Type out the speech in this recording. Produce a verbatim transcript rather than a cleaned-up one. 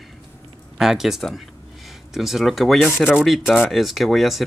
Aquí están. Entonces lo que voy a hacer ahorita es que voy a hacer